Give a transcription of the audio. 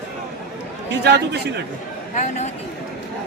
ही जादू कशी घडली? भावना होती.